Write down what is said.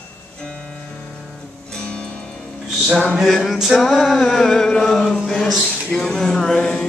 'Cause I'm getting tired of this human race.